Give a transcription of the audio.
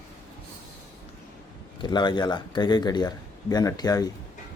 કેટલા વાગ્યા? કઈ કઈ ઘડિયાળ? 2:28.